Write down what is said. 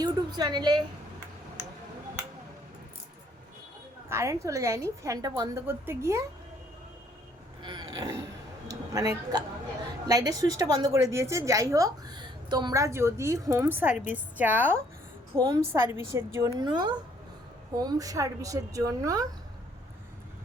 YouTube চ্যানেলে। Current চলে যায়নি, ফ্যানটা বন্ধ করতে গিয়ে মানে লাইটের সুইচটা বন্ধ করে দিয়েছে। যাই হোক, তোমরা যদি হোম সার্ভিস চাও, হোম সার্ভিসের জন্য।